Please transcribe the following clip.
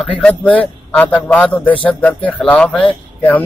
हकीकत में आतंकवाद और दहशतगर्द के खिलाफ है कि हम।